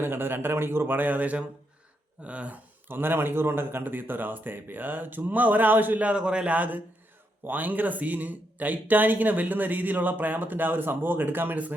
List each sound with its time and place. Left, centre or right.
0.0 s speech: right
2.9 s speech: right